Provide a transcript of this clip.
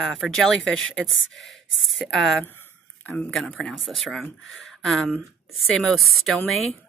For jellyfish, it's, I'm going to pronounce this wrong, Psammostome.